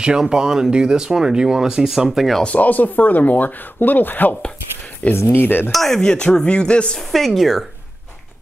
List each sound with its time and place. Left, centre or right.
0.0 s speech: centre
2.4 s speech: left
5.7 s speech: centre
5.9 s speech: centre
7.0 s speech: centre